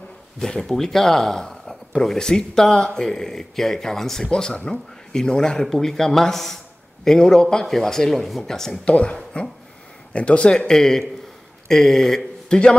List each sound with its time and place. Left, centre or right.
0.4 s a man's voice: centre
8.8 s speech: left